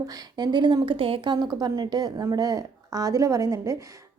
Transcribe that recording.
എന്തെങ്കിലും നമുക്ക് തേക്കാമെന്നൊക്കെ പറഞ്ഞിട്ട് നമ്മുടെ ആദില പറയുന്നുണ്ട്.